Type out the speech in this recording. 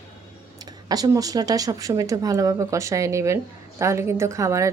আসলে মশলাটা সবসময় একটু ভালোভাবে কষায় নেবেন, তাহলে কিন্তু খাবারের।